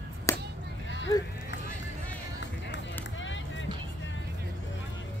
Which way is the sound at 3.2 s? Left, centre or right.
Left.